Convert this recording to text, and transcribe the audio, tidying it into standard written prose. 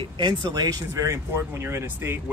Insulation is very important when you're in a state